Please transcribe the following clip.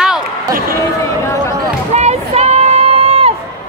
靚。